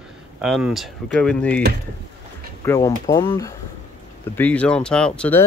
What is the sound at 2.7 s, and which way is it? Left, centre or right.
Speech, centre.